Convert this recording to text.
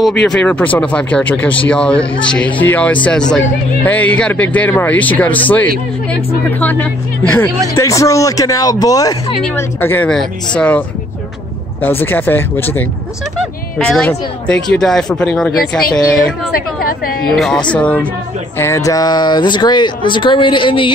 Will be your favorite Persona 5 character because he always says like, "Hey, you got a big day tomorrow. You should go to sleep." Thanks, Morgana. Thanks for looking out, boy. Okay, man. So that was the cafe. What'd you think? It was so fun. I liked it. Thank you, Dai, for putting on a great cafe. Thank you. Second cafe. You're awesome. And this is a great way to end the year.